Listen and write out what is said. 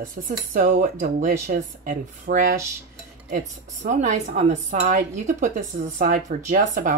This is so delicious and fresh. It's so nice on the side. You could put this as a side for just about